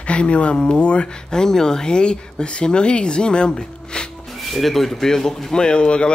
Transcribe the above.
Ai, meu amor. Ai, meu rei. Você é meu reizinho mesmo, B. Ele é doido, B é louco de manhã. A galera.